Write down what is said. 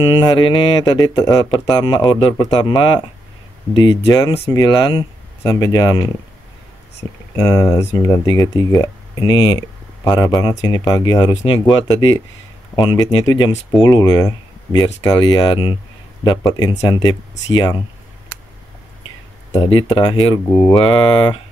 Hari ini tadi pertama order pertama di jam 9 sampai jam 9.33. Ini parah banget sih ini pagi. Harusnya gua tadi on bidnya itu jam 10 loh ya, biar sekalian dapat insentif siang. Tadi terakhir gua.